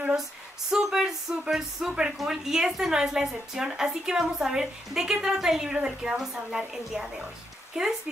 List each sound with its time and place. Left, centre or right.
0.7 s a woman's voice: centre